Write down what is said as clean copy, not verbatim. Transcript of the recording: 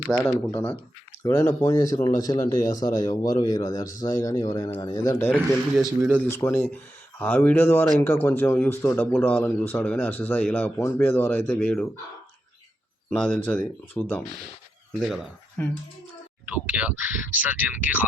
Fraud అనుకుంటానా. ఎవరైనా phone చేసి 2 లక్షలు అంటే వేస్తారా? ఎవ్వరు వేయరు. అది హర్షసాయి కానీ ఎవరైనా కానీ ఏదైనా డైరెక్ట్ హెల్ప్ చేసి వీడియో తీసుకొని ఆ వీడియో ద్వారా ఇంకా కొంచెం వ్యూస్తో డబ్బులు రావాలని చూస్తాడు. కానీ హర్షసాయి ఇలా ఫోన్పే ద్వారా అయితే వేయడు నాకు తెలుసు. అది చూద్దాం, అంతే కదా. टोकिया सर्जन के।